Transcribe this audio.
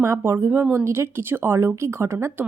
মা বর্গভীমা মন্দিরের কিছু অলৌকিক ঘটনা।